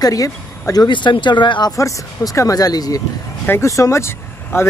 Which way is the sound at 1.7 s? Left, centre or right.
Left.